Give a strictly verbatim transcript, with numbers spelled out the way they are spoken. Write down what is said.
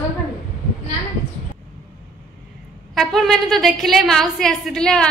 ଆପଣମାନେ ତ ଦେଖିଲେ, ମାଉସୀ ଆସିଥିଲେ।